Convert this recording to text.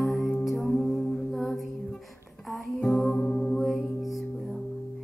I don't love you, but I always will.